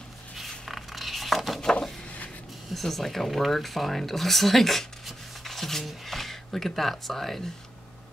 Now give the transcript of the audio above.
This is like a word find, it looks like to me. Look at that side.